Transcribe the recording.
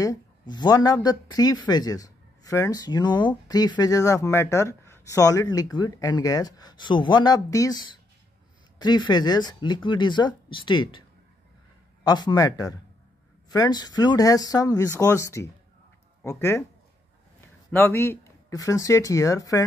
One of the three phases, friends, you know three phases of matter: solid, liquid and gas. So one of these three phases, liquid is a state of matter. Friends, fluid has some viscosity. Okay, now we differentiate here, friends.